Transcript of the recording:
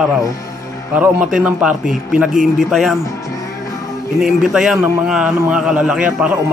Araw para umattend ng party, pinag-iimbita yan. Iniimbita yan ng mga kalalakihan para.